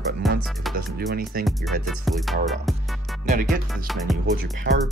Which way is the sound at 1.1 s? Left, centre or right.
Right.